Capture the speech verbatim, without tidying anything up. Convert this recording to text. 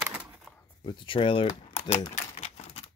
With the trailer, the